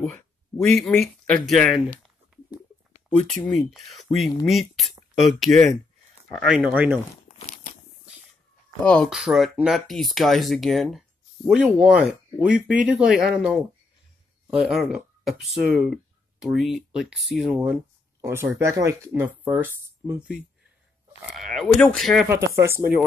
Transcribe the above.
We meet again. What do you mean? We meet again. I know, I know. Oh, crud. Not these guys again. What do you want? We beat it, like, I don't know. Like, I don't know. Episode 3, like, season 1. Oh, sorry. Back in, like, in the first movie. We don't care about the first movie.